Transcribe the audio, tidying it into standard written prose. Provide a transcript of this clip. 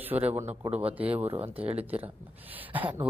ಐಶ್ವರ್ಯವನ್ನು ಕೊಡುವ ದೇವರು ಅಂತ ಹೇಳಿದ್ದೀರ.